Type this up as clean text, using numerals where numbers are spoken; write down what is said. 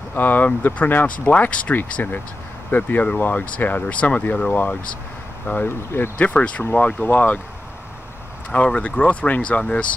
the pronounced black streaks in it that the other logs had, or some of the other logs. It differs from log to log. However, the growth rings on this